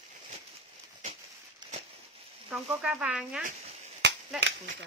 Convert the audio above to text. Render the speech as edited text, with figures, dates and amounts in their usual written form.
Còn coca vàng nhá. Đấy.